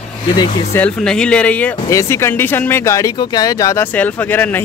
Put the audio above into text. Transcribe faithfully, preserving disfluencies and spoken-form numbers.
ये देखिए सेल्फ नहीं ले रही है। ऐसी कंडीशन में गाड़ी को क्या है, ज़्यादा सेल्फ वगैरह नहीं।